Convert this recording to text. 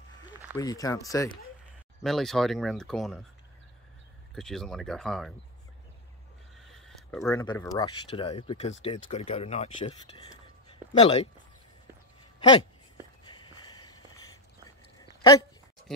Where you can't see. Millie's hiding around the corner because she doesn't want to go home. But we're in a bit of a rush today because Dad's got to go to night shift. Millie! Hey! Hey!